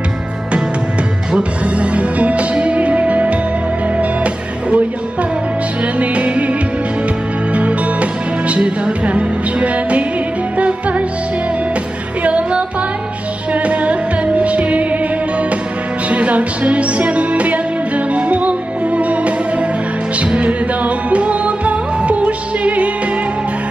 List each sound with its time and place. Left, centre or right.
1.8 s music: right
5.9 s music: right
7.5 s music: right
12.2 s music: right
16.1 s music: right